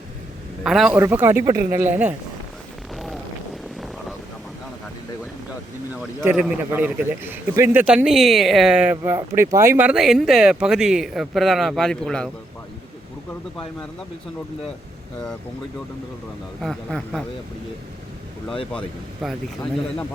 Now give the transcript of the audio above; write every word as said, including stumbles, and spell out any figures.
ஆனால் ஒரு பக்கம் அடிபட்டு நல்லா என்ன? திரும்பினபடி இருக்குது. இப்போ இந்த தண்ணி அஹ், அப்படி பாயுமா இருந்தால் எந்த பகுதி அஹ், பிரதான பாதிப்புகளாகும்? இதுக்கு கொடுக்கறது பாயமாக இருந்தால் பில்சன் ரோட்டில் கொங்கிரீட் ரோட்டுன்னு சொல்கிறாங்க. அது ஃபுல்லாகவே அப்படியே ஃபுல்லாகவே பாதிக்கும். பாதிக்கும். எல்லாம்.